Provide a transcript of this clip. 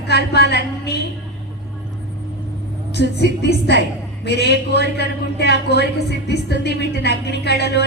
సంకల్పాలన్నీ సిద్ధిస్తాయి. మీరు ఏ కోరిక అనుకుంటే ఆ కోరిక సిద్ధిస్తుంది. వీటిని అగ్నికళలో.